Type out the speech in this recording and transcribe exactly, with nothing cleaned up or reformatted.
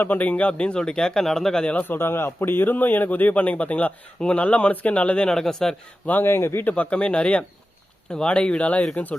பண்றீங்க அப்படின்னு சொல்லிட்டு கேட்க நடந்த கதையெல்லாம் சொல்றாங்க. அப்படி இருந்தும் எனக்கு உதவி பண்ணீங்க பாத்தீங்களா, உங்க நல்ல மனசுக்கே நல்லதே நடக்கும் சார். வாங்க, எங்க வீட்டு பக்கமே நிறைய வாடகை வீடெல்லாம் இருக்குன்னு சொல்லிட்டு.